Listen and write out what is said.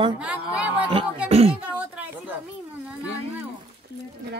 Nada nuevo, es como que me venga otra a decir lo mismo, no, nada nuevo.